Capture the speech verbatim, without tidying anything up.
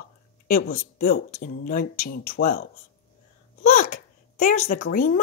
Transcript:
It was built in nineteen twelve. Look, there's the Green